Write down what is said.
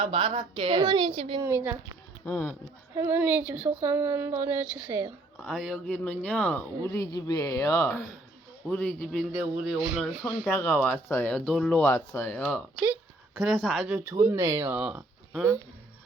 말할게. 할머니 집입니다. 응. 할머니 집 소감 한번 해주세요. 아, 여기는요, 우리 집이에요. 우리 집인데, 우리 오늘 손자가 왔어요. 놀러 왔어요. 그래서 아주 좋네요. 응?